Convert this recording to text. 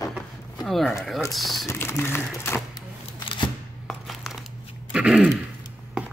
All right, let's see here.